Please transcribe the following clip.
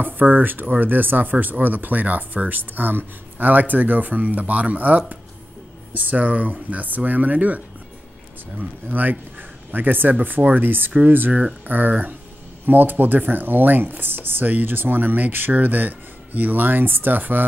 First, or this off first, or the plate off first. I like to go from the bottom up, so that's the way I'm going to do it. So like I said before, these screws are multiple different lengths, so you just want to make sure that you line stuff up.